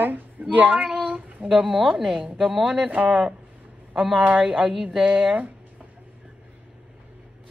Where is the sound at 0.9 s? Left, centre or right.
Right.